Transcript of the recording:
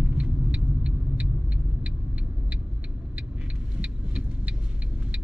(no speech)